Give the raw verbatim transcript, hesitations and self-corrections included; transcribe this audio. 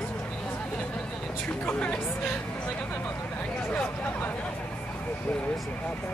Intercourse. I'm like, I'm not holding back. Where is it?